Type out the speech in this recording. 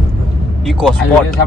Eco sport.